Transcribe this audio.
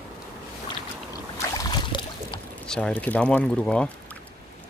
자, 이렇게 나무 한 그루가.